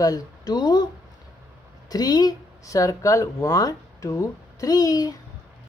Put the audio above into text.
2 3 circle 1 2 3.